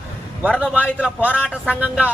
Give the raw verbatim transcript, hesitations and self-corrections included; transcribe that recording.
వరద బాధితుల పోరాట సంఘంగా.